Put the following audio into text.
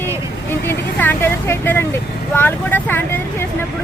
ఇంటింటికి శానిటైజర్ చేయట్లేదండి. వాళ్ళు కూడా శానిటైజర్ చేసినప్పుడు.